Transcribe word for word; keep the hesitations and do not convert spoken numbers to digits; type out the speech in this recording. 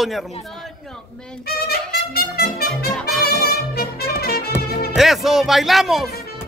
Doña Hermosa. No, no, me enteré, mi trabajo. Eso, bailamos.